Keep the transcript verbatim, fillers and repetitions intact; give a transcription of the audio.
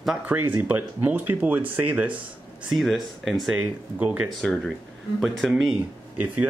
Not crazy, but most people would say this, see this, and say, go get surgery. Mm-hmm. But to me, if you